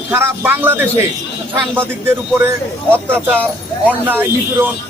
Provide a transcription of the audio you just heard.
সারা বাংলাদেশে সাংবাদিকদের উপরে অত্যাচার, অন্যায়, নিপীড়ন।